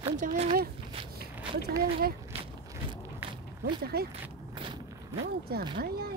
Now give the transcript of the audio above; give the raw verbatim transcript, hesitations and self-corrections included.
のんちゃん早い早い。のんちゃん早い早い。のんちゃん早い。のんちゃん早い。